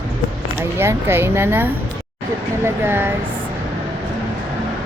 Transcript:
Ayan, kainan na. Cute nila, guys.